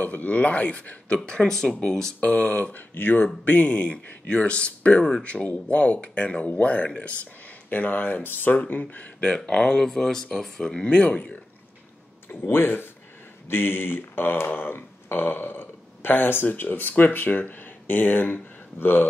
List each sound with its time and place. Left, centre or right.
0.0 s speech: left
9.3 s speech: centre
10.9 s speech: left
12.3 s speech: left